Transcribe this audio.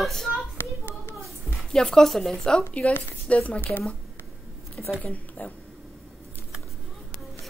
Yeah, of course it is. Oh, you guys, there's my camera. If I can, there.